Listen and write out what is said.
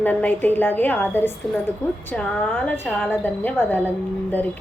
నన్నైతే ఇలాగే ఆదరిస్తున్నందుకు చాలా చాలా ధన్యవాదాలు అందరికీ.